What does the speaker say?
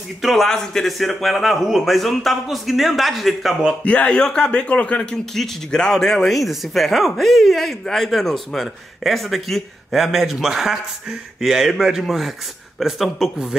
Trollar as interesseiras com ela na rua, mas eu não tava conseguindo nem andar direito com a moto. E aí eu acabei colocando aqui um kit de grau nela ainda, esse ferrão. Aí danou-se, mano. Essa daqui é a Mad Max. E aí, Mad Max, parece que tá um pouco velho.